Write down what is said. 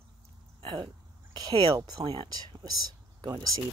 A kale plant was going to seed.